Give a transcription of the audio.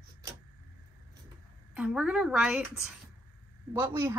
And we're gonna write what we